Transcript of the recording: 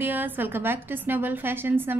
Viewers, welcome back to Snowbell Fashions.